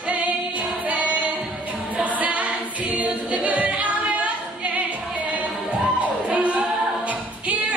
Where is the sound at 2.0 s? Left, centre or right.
Right.